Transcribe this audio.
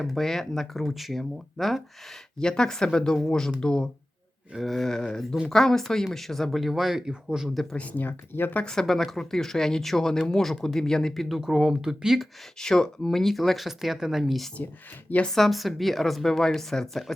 Себе накручуємо. Да? Я так себе довожу до думками своїми, що заболіваю і входжу в депресняк. Я так себе накрутив, що я нічого не можу, куди б я не піду, кругом тупик, що мені легше стояти на місці. Я сам собі розбиваю серце.